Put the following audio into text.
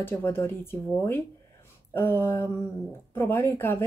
Ce vă doriți voi. Probabil că aveți.